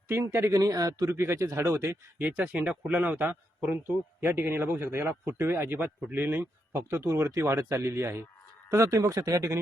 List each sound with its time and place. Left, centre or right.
0.1 s speech: right
1.1 s speech: right
2.1 s a man's voice: right